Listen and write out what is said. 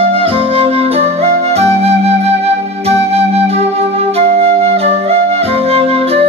(no speech)